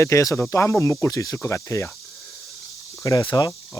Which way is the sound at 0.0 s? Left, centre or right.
Left.